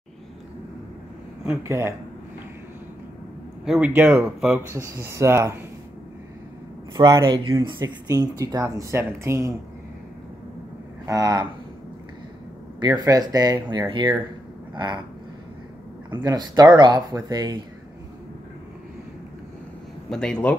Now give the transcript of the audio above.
Okay. Here we go, folks. This is Friday, June 16th, 2017. Beerfest Day. We are here. I'm going to start off with a local.